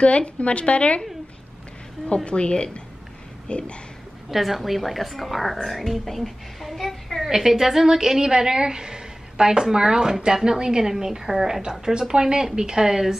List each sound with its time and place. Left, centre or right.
0.0 s a woman's voice: left
2.2 s speech: left
4.3 s a woman's voice: centre
7.2 s a woman's voice: centre